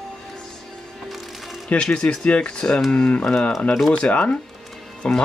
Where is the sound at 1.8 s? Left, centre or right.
Left.